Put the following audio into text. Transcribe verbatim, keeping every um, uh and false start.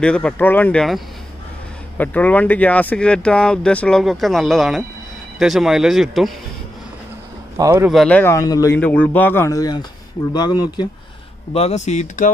ഇത് പെട്രോൾ വണ്ടിയാണ്. പെട്രോൾ വണ്ടി ഗ്യാസ് കയറ്റാൻ ഉദ്ദേശമുള്ളവർക്കൊക്കെ നല്ലതാണ്, അത്യാവശ്യം മൈലേജ് കിട്ടും. ആ ഒരു വില കാണുന്നുള്ളൂ. ഇതിന്റെ ഉൾഭാഗമാണ്. ഞാൻ ഉൾഭാഗം നോക്കിയാൽ ഉൾഭാഗം സീറ്റ് കവർ.